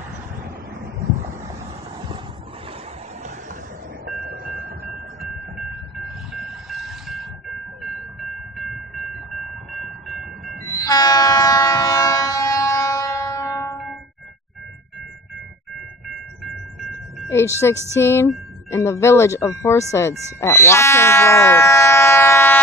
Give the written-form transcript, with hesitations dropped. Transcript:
Age 16, in the village of Horseheads at Watkins Road.